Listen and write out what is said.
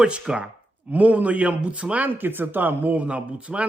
Дочка мовної омбудсменки, це та мовна омбудсменка.